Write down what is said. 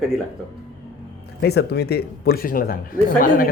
कधी लागतात? नाही सर, तुम्ही ते पोलीस स्टेशनला सांगा. नाही, मला नका.